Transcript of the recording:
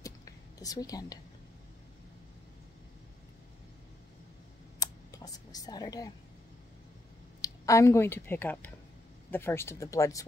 This weekend. Possibly Saturday. I'm going to pick up the first of the Blood